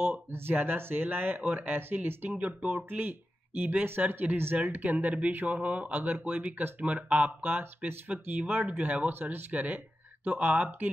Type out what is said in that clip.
ज़्यादा सेल आए और ऐसी लिस्टिंग जो totally eBay search result के अंदर भी शो हो। अगर कोई भी कस्टमर आपका स्पेसिफिक कीवर्ड जो है वो सर्च करे तो आपकी।